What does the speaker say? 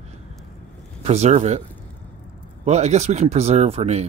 Preserve it. Well, I guess we can preserve her name.